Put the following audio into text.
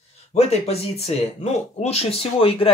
В этой позиции, ну, лучше всего играть.